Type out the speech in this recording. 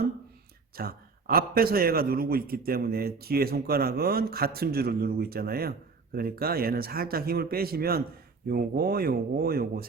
자, 앞에서 얘가 누르고 있기 때문에 뒤에 손가락은 같은 줄을 누르고 있잖아요. 그러니까 얘는 살짝 힘을 빼시면 요거 요거 요거.